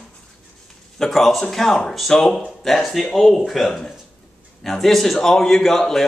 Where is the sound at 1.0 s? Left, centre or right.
Centre.